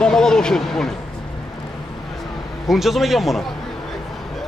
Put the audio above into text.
Oladi o'xshaydi buni. Buncha so'm ekan buni?